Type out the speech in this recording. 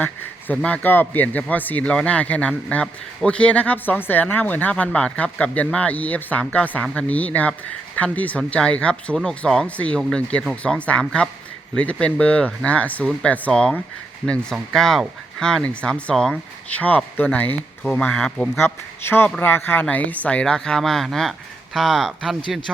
ส่วนมากก็เปลี่ยนเฉพาะซีลล้อหน้าแค่นั้นนะครับ โอเคนะครับ 255,000 บาทครับ กับยันมา EF 393 คันนี้นะครับ ท่านที่สนใจครับ 0624617623 ครับ หรือจะเป็นเบอร์นะฮะ 082 129 5132 ชอบตัวไหนโทรมาหาผมครับ ชอบราคาไหนใส่ราคามานะฮะ ถ้าท่านชื่นชอบ